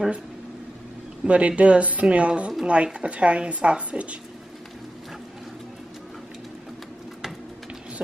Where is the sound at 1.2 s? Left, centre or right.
Right.